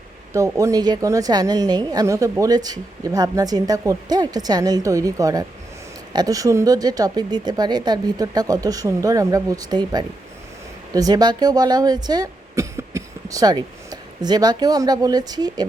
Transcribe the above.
তো ওর নিজের কোনো চ্যানেল নেই। আমি ওকে বলেছি যে ভাবনা চিন্তা করতে একটা চ্যানেল তৈরি করার। এত সুন্দর যে টপিক দিতে পারে, তার ভিতরটা কত সুন্দর আমরা বুঝতেই পারি। তো জেবাকেও বলা হয়েছে, সরি, জেবাকেও আমরা বলেছি।